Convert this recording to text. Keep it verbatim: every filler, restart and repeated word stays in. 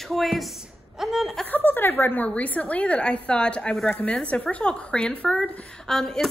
Choice. And then a couple that I've read more recently that I thought I would recommend. So first of all, Cranford um, is